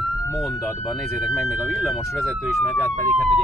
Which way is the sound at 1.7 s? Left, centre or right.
Centre.